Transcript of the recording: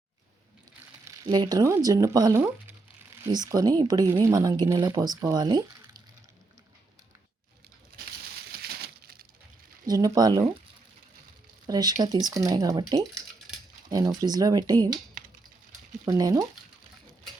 Litre జున్ను పాలు తీసుకొని ఇప్పుడు ఇవి మనం గిన్నెలో పోసుకోవాలి. జున్ను పాలు ఫ్రెష్గా తీసుకున్నాయి కాబట్టి నేను ఫ్రిడ్జ్లో పెట్టి ఇప్పుడు నేను.